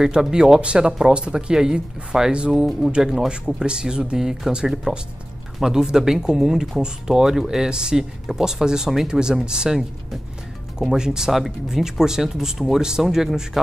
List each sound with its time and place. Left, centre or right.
0.0 s speech: centre
10.8 s speech: centre